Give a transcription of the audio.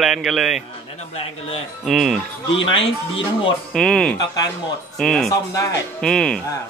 รนด์กันเลย แนะนำแบรนด์กันเลย อืม ดีไหมดีทั้งหมด อืม ประกันหมด อืม ซ่อมได้ อืม